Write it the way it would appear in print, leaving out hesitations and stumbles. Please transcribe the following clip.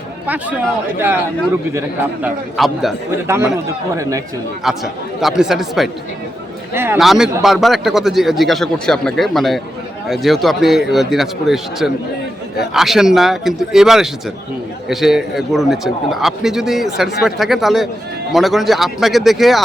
500 এটা মুরব্বীদের একটা আবদার। আবদার। ওইটা দামের মধ্যে পড়ে না অ্যাকচুয়ালি। আচ্ছা, তো আপনি স্যাটিসফাইড? হ্যাঁ। না, আমি বারবার একটা কথা জিজ্ঞাসা করছি আপনাকে, মানে যেহেতু আপনি দিনাজপুরে এসেছেন, আসেন না কিন্তু এবার এসেছেন, এসে গরু নিচ্ছেন, কিন্তু আপনি যদি স্যাটিসফাইড থাকেন তাহলে মনে করেন যে আপনাকে দেখে।